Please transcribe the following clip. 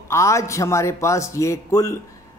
आज हमारे पास ये कुल